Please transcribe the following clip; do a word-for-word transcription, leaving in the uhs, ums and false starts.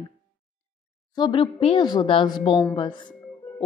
Sobre o peso das bombas.